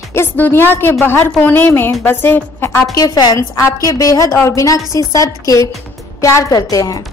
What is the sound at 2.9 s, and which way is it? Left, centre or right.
A woman's voice, left.